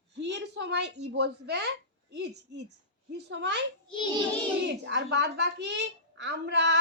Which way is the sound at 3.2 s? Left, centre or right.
Right.